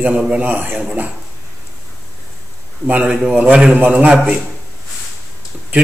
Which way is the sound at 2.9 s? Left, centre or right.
Right.